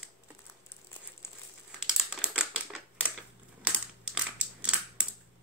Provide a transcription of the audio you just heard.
(no speech)